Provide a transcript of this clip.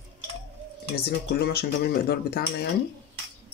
ننزلهم كلهم عشان ده من المقدار بتاعنا يعني.